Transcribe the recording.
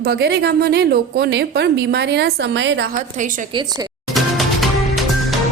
વગેરે ગામોને લોકોને પણ બીમારીના સમયે રાહત થઈ શકે છે.